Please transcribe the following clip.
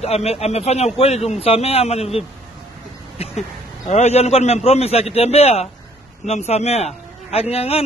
Amefanya ukweli tumsamee ama ni vipi? Jana nilikuwa nimempromise akitembea tunamsamea, aking'ang'ana.